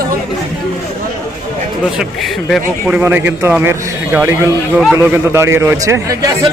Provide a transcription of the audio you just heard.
দর্শক, ব্যাপক পরিমাণে কিন্তু আমের গাড়িগুলো কিন্তু দাঁড়িয়ে রয়েছে।